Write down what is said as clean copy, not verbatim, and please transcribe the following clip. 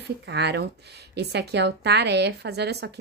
Ficaram. Esse aqui é o Tarefas, olha só que